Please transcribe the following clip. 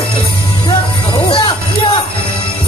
呀！